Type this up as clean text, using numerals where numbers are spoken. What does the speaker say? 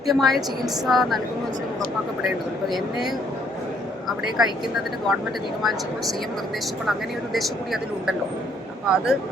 കൃത്യമായ ചികിത്സ നൽകുന്നു എന്നത് ഉറപ്പാക്കപ്പെടേണ്ടതുണ്ട്. ഇപ്പോൾ എന്നെ അവിടേക്ക് അയക്കുന്നതിന് ഗവൺമെൻറ് തീരുമാനിച്ചപ്പോൾ, CM നിർദ്ദേശിച്ചപ്പോൾ അങ്ങനെ ഒരു ഉദ്ദേശം കൂടി അതിലുണ്ടല്ലോ. അപ്പോൾ അത്